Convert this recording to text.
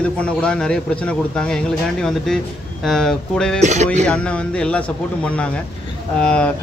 இது பண்ணக்கூடாதுன்னு நிறைய பிரச்சனை கொடுத்தாங்க. எங்களுக்காண்டி வந்துட்டு கூடவே போய் அண்ணன் வந்து எல்லா சப்போர்ட்டும் பண்ணாங்க.